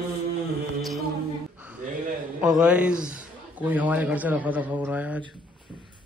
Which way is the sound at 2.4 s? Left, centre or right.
Centre.